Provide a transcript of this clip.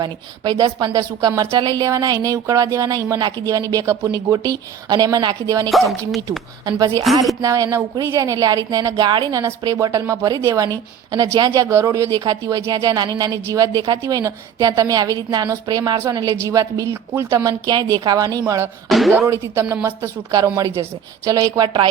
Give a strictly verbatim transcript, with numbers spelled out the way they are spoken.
પછી દસ પંદર સૂકા મરચાં લઈ લેવાના, એને ઉકળવા દેવાના. એમાં નાખી દેવાની બે કપૂરની ગોટી અને એમાં નાખી દેવાની એક ચમચી મીઠું. અને પછી આ રીતના એને ઉકળી જાય ને એટલે આ રીતના એને ગાળીને અને સ્પ્રે બોટલમાં ભરી દેવાની. અને જ્યાં જ્યાં ગરોળીઓ દેખાતી હોય, જ્યાં જ્યાં નાની નાની જીવાત દેખાતી હોય ને, ત્યાં તમે આવી રીતના આનો સ્પ્રે મારશો ને એટલે જીવાત બિલકુલ તમને ક્યાંય દેખાવા નહીં મળે અને ગરોળીથી તમને મસ્ત છુટકારો મળી જશે. ચલો, એકવાર ટ્રાય.